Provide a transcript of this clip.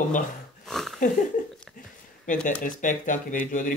Ovviamente respect anche per i giocatori.